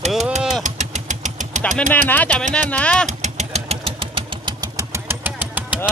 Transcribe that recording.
เออ จับแน่นๆนะจับแน่นๆนะ